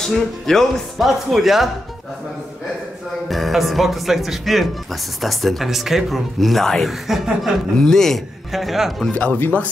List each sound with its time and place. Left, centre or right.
0.0 s speech: centre
3.3 s speech: centre
9.1 s speech: left